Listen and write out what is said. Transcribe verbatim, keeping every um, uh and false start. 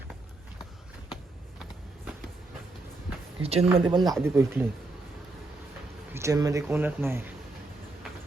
किचनमध्ये पण लादी पेटले, किचनमध्ये कोणच नाही.